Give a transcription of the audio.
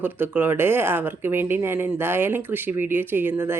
സുഹൃത്തുക്കളോട് അവർക്ക് വേണ്ടി ഞാൻ എന്തായാലും കൃഷി വീഡിയോ ചെയ്യുന്നതായിരിക്കും.